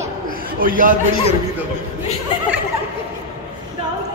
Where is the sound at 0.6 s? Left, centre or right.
Right.